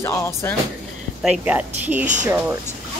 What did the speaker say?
Awesome. They've got t-shirts.